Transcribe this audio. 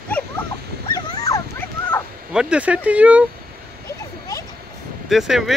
What they said to you? They just waved. They say